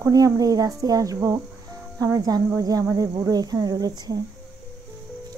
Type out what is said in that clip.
যখনই আমরা এই রাস্তায় আসবো আমরা জানবো যে আমাদের বুড়ো এখানে রয়েছে।